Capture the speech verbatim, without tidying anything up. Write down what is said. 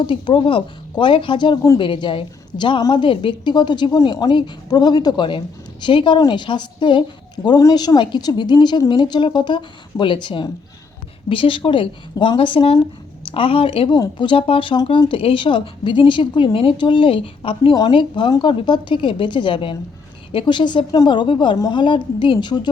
প্রভাব কয়েক হাজার গুণ বেড়ে যায়, যা আমাদের ব্যক্তিগত জীবনে অনেক প্রভাবিত করে। সেই কারণে শাস্ত্রে গ্রহণের সময় কিছু বিধিনিষেধ মেনে চলার কথা বলেছে। বিশেষ করে গঙ্গা স্নান, আহার এবং পূজা পাঠ সংক্রান্ত এইসব বিধিনিষেধগুলি মেনে চললেই আপনি অনেক ভয়ঙ্কর বিপদ থেকে বেঁচে যাবেন। একুশে সেপ্টেম্বর রবিবার মহালয়ার দিন সূর্য।